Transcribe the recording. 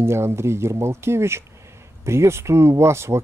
Меня Андрей Ермолкевич. Приветствую вас в